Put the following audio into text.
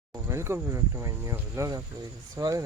Welcome back to my new vlog. आपलं स्वागत.